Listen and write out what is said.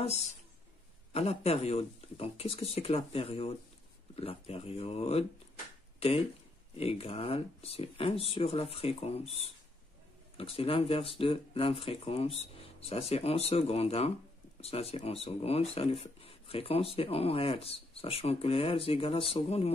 Passe à la période. Donc, qu'est-ce que c'est que la période? La période T égale, c'est 1 sur la fréquence. Donc, c'est l'inverse de la fréquence. Ça, c'est en seconde. Hein? Ça, c'est en seconde. Ça, la fréquence, c'est en hertz. Sachant que le hertz égale à seconde.